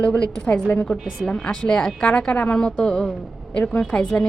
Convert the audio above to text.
বলে একটু ফাইজলামি করতেছিলাম। আসলে কারা কারা আমার মতো এরকম ফাইজলামি।